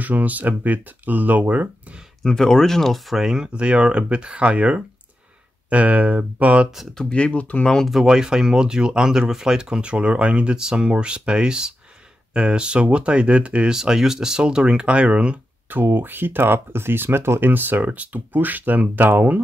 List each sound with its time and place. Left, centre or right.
0.0 s speech: right
2.2 s speech: centre
3.5 s speech: right
6.9 s speech: centre
7.6 s speech: centre
7.9 s speech: centre
13.7 s speech: centre
15.7 s speech: right